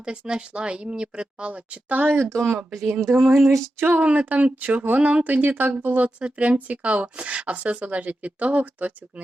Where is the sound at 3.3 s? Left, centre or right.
Centre.